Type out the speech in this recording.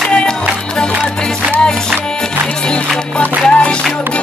Утро потрясающее, если пока еще.